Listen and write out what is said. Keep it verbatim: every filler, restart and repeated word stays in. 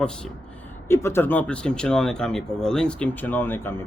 По всім. І по тернопільським чиновникам, і по волинським чиновникам, і